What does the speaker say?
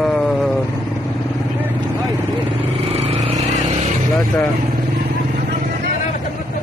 Plaza.